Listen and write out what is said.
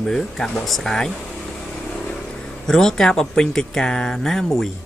មើលការបកស្រាយរាល់ការបំពេញកិច្ចការណាមួយ។